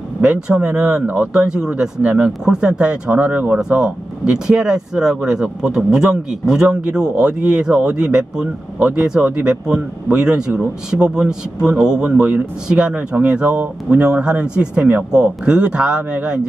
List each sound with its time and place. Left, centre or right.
0.2 s speech: centre